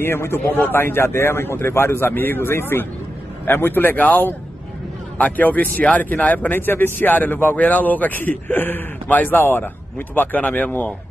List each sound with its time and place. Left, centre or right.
0.0 s a man's voice: left